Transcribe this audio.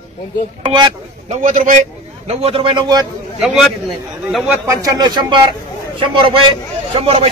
90, 90 रुपये, 90 रुपये, 90, 90, 90, 95, 100, 100 रुपये, 100 रुपये.